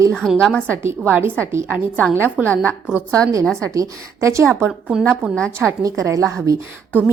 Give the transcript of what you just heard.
हंगामासाठी, वाढीसाठी आणि चांगल्या फुलांना प्रोत्साहन देण्यासाठी त्याची आपण पुन्हा पुन्हा छाटणी करायला हवी. तुम्ही.